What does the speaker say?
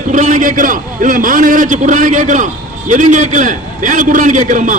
குடுறான்னு கேட்கிறோம், இல்ல மாநகராட்சி குடுறான்னு கேட்கிறோம், எதுவும் கேட்கல, வேலை குடுறான்னு கேட்கிறோமா?